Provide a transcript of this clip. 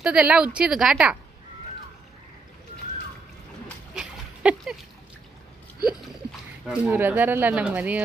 ಎಲ್ಲ ಉಚ್ಚಿದ ಘಾಟ. ಇವ್ರು ಅದಾರಲ್ಲ ನಮ್ಮ ಮನೆಯವ್ರು.